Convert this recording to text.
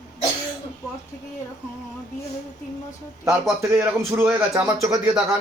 বিয়ের পর থেকেই এরকম। আমার বিয়ে হয়েছে 3 বছর। তারপর থেকে এরকম শুরু হয়ে গেছে। আমার চোখের দিকে তাকান।